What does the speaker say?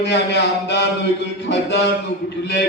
आमी आमदार न्हय, कोण खासदार न्हू, कुठले.